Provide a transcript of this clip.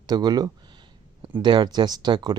গুলো দেওয়ার চেষ্টা করি।